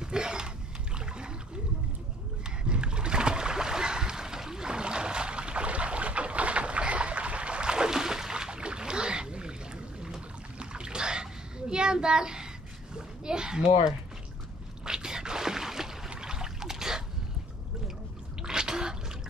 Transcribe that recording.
Yeah, I'm done. Yeah. More.